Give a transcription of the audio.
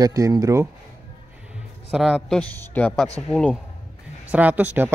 Dendro 100 dapat 10, 100 dapat.